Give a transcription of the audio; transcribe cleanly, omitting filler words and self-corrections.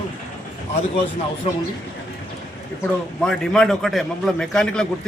ఆదుకోవాల్సిన అవసరం ఉంది. ఇప్పుడు మా డిమాండ్ ఒకటే, మమ్మల్ని మెకానిక్లను గుర్తు.